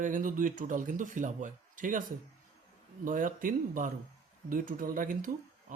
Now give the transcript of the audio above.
কিন্তু দুই টোটাল কিন্তু ফিল আপ হয়, ঠিক আছে? 9 আর 3 12, দুই টোটালটা কিন্তু।